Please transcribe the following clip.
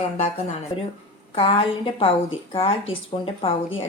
ഉണ്ടാക്കുന്നതാണ്. ഒരു കാലിന്റെ പകുതി, കാൽ ടീസ്പൂണിന്റെ പകുതി.